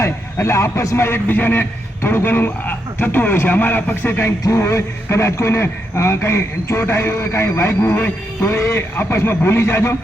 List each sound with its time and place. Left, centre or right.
0.0 s a man's voice: left
1.3 s speech: left
4.4 s a man's voice: left
8.4 s speech: left
9.0 s a man's voice: left